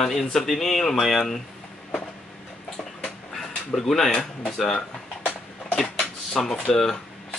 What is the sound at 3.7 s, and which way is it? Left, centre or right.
Speech, centre.